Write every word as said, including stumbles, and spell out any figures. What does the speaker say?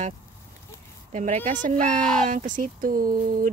Dan mereka senang ke situ.